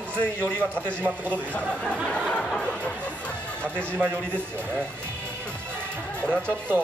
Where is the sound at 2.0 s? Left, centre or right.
Centre.